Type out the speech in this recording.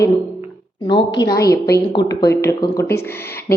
நோக்கி தான் எப்பயும் கூட்டு போயிட்டுருக்கும் குட்டீஸ்.